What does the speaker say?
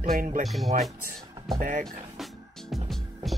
Plain black and white bag.